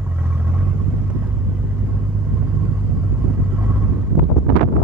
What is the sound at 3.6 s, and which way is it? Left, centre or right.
Vehicle, right.